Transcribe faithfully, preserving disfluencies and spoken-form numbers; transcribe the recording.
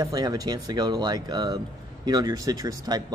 Definitely have a chance to go to like, um, you know, your citrus type.